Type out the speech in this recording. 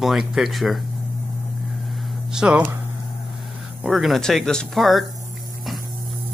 Blank picture. So we're going to take this apart.